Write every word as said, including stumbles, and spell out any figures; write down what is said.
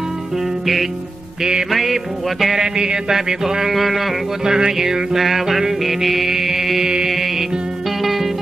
Ke mai buwa keredi sabi kongonon kusayin sawan didi.